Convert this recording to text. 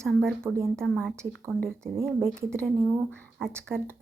ಸಾಂಬಾರು ಪುಡಿ ಅಂತ ಮಾಡಿಸಿಟ್ಕೊಂಡಿರ್ತೀವಿ. ಬೇಕಿದ್ದರೆ ನೀವು ಅಚ್ಕರ್ದು.